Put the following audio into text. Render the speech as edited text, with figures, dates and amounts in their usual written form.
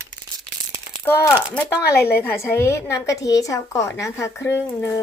ก็ไม่ต้องอะไรเลยค่ะ ใช้น้ำกะทิชาวเกาะนะคะ ครึ่งหนึ่ง